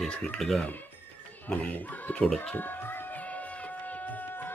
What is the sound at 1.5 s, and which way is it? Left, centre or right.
Speech, left.